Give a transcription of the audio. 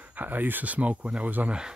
I used to smoke when I was on a